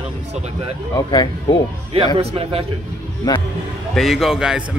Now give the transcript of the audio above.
Stuff like that. Okay, cool. Yeah, first manufactured. Nice. There you go, guys.